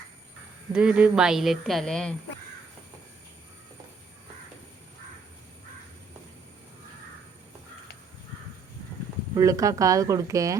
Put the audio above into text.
ഇതൊരു വയലറ്റ് അല്ലേ? ഉള്ളിക്കാക്കാതെ കൊടുക്കേ.